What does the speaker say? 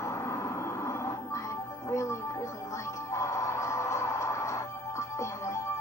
I'd really, really like a family.